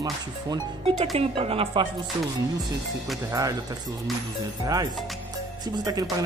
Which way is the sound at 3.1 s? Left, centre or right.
Centre.